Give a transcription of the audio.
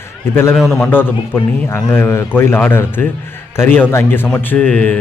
இப்போ எல்லாமே வந்து மண்டபத்தை புக் பண்ணி அங்கே கோயிலில் ஆடை அறுத்து கறியை வந்து அங்கேயே சமைச்சு.